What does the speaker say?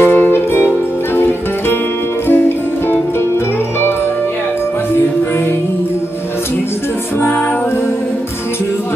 It rains, the flowers to.